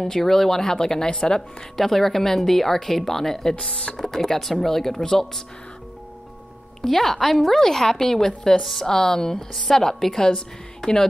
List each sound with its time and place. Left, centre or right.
0.0 s a woman's voice: centre
1.8 s a woman's voice: centre
3.6 s speech: left
3.9 s a woman's voice: centre
6.8 s a woman's voice: centre